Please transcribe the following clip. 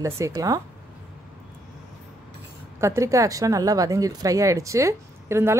இதில் சேர்க்கலாம். கத்திரிக்காய் ஆக்சுவலாக நல்லா வதங்கி ஃப்ரை ஆகிடுச்சு. இருந்தாலும்